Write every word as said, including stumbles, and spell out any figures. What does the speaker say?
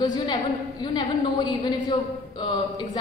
Because you never you never know, even if your uh, exam.